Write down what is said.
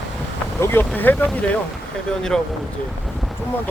여기 옆에 해변이래요. 해변이라고 이제 좀만 더.